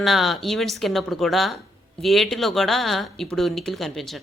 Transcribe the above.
ఈవెంట్స్కి వెళ్ళినప్పుడు కూడా వేటిలో కూడా ఇప్పుడు నిఖిల్ కనిపించట్లేదు.